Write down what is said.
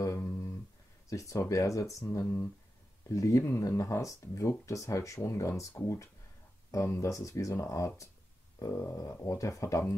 sich zur Wehr setzenden Lebenden hast, wirkt es halt schon ganz gut, dass es wie so eine Art Ort der Verdammnis.